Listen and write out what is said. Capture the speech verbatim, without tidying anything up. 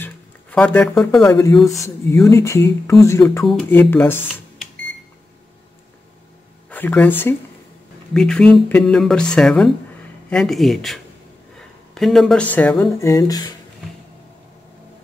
For that purpose I will use Unity two zero two A plus frequency between pin number seven and eight. Pin number seven and